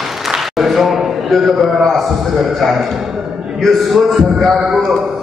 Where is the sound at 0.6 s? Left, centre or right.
Centre.